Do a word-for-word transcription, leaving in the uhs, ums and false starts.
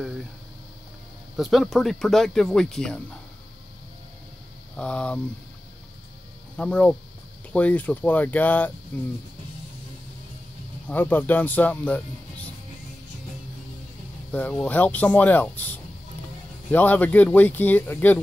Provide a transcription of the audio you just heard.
But it's been a pretty productive weekend. Um, I'm real pleased with what I got, and I hope I've done something that that will help someone else. Y'all have a good weekend, a good